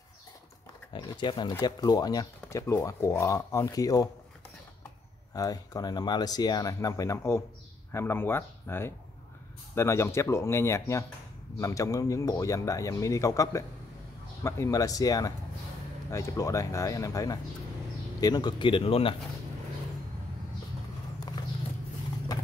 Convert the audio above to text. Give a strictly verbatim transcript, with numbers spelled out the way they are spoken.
Đấy, cái chép này là chép lụa nha, chép lụa của Onkyo. Đây, con này là Malaysia này, năm phẩy năm ohm, hai mươi lăm oát. Đấy. Đây là dòng chép lụa nghe nhạc nha, nằm trong những bộ dàn đại dàn mini cao cấp đấy. Made in Malaysia này. Đây chép lụa đây, đấy anh em thấy này. Tiếng nó cực kỳ đỉnh luôn nè.